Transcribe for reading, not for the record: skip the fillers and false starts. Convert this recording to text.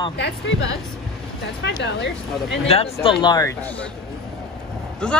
That's $3. That's $5. And then That's the large. Those